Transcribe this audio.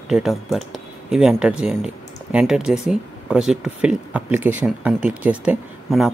Date of birth ఇవి enter చేయండి. Enter చేసి proceed to fill application అని క్లిక్ చేస్తే మన.